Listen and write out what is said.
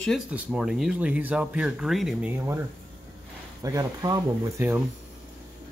Is this morning. Usually he's up here greeting me. I wonder if I got a problem with him.